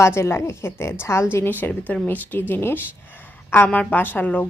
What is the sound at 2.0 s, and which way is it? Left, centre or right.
A woman's voice, left.